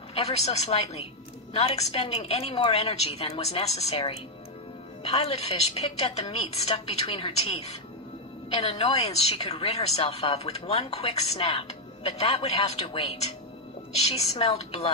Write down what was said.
Ever so slightly, not expending any more energy than was necessary. Pilotfish picked at the meat stuck between her teeth. An annoyance she could rid herself of with one quick snap, but that would have to wait. She smelled blood.